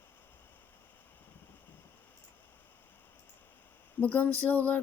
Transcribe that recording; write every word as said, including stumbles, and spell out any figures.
Bakalım silah olarak.